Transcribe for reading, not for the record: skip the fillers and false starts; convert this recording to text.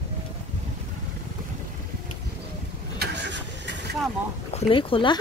खुलै खोला।